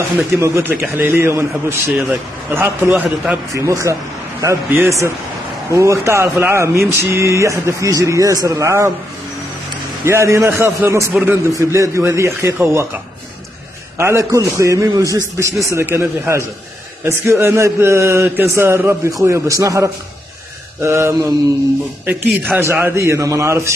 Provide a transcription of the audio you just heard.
إحنا كما قلت لك حليليه وما نحبوش الشيء هذاك. الحق الواحد تعب في مخه، تعب ياسر، وقت تعرف العام يمشي يحدث يجري ياسر العام. يعني أنا خاف لا نصبر نندم في بلادي، وهذه حقيقة وواقع. على كل خويا ميمي، juste باش نسألك أنا في حاجة، est-ce que أنا كان سهل ربي خويا باش نحرق، أكيد حاجة عادية، أنا ما نعرفش.